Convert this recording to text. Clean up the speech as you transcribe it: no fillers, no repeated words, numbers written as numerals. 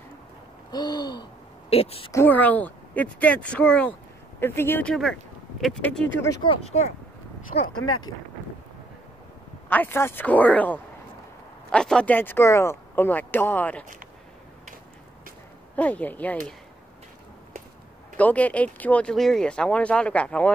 It's Squirrel! It's Dead Squirrel! It's the YouTuber! It's YouTuber Squirrel! Squirrel! Squirrel, come back here. I saw Squirrel! I saw Dead Squirrel! Oh my god. Ay, ay, ay. Go get H2O Delirious. I want his autograph. I want